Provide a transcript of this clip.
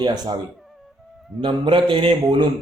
असावी. नम्रतेने बोलून.